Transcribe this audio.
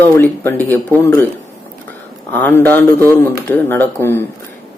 தீபாவளி பண்டிகை போன்று ஆண்டாண்டு தோறும் வந்துட்டு நடக்கும்.